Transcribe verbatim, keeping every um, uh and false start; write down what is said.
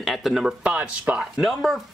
At the number five spot. Number